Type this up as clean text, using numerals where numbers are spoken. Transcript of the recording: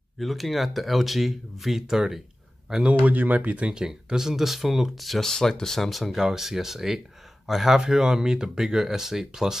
You're looking at the LG V30. I know what you might be thinking. Doesn't this phone look just like the Samsung Galaxy S8? I have here on me the bigger S8 Plus.